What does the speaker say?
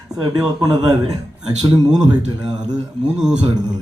So எப்படி work பண்ணது தான் இது. ആക്ച്വലി 3 ഫൈറ്റ് അല്ല, അത് 3 ദിവസം എടുത്തത്.